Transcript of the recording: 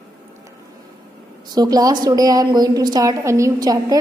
So class, today I am going to start a new chapter.